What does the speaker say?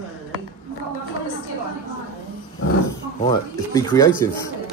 All right, let's be creative.